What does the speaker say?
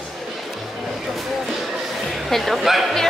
El trofeo. Mira.